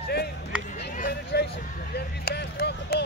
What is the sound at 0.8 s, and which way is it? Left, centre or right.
Vehicle, left.